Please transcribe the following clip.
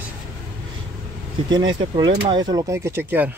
Si tiene este problema, eso es lo que hay que chequear.